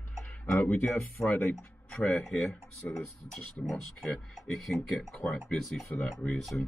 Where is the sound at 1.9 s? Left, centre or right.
Centre.